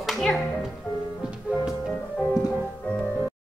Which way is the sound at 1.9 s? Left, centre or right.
Centre.